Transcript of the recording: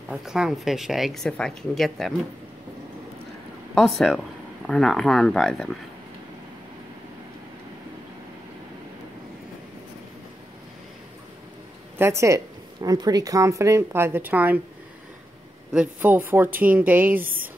Or clownfish eggs, if I can get them, also are not harmed by them. That's it. I'm pretty confident by the time the full 14 days